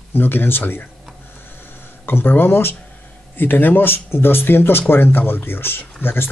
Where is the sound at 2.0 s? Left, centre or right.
Left.